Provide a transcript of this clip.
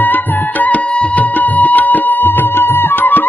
(no speech)